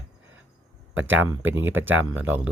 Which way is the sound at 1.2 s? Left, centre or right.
Centre.